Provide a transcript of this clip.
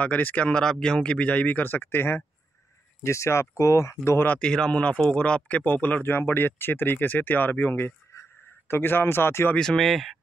अगर इसके अंदर आप गेहूं की बिजाई भी कर सकते हैं, जिससे आपको दोहरा तिहरा मुनाफा होगा और आपके पॉपुलर जो हैं बड़ी अच्छे तरीके से तैयार भी होंगे। तो किसान साथियों, अब इसमें